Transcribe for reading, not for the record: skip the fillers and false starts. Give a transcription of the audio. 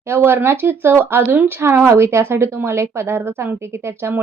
या वरणाची चव अजून छान व्हावी त्यासाठी तुम्हाला एक पदार्थ सांगते की त्याच्यामुळे.